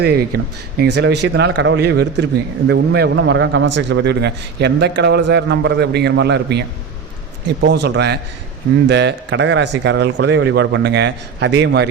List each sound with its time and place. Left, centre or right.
0.0 s a man's voice: right